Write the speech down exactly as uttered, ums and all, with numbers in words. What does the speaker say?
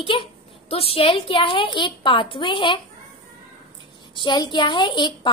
ठीक है, तो शेल क्या है? एक पाथवे है। शेल क्या है? एक।